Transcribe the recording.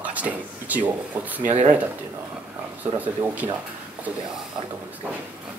勝ち点1をこう積み上げられたっていうのは、それはそれで大きなことではあると思うんですけど。